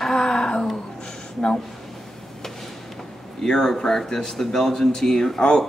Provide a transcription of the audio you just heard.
Ouch. No. Euro practice, the Belgian team. Oh,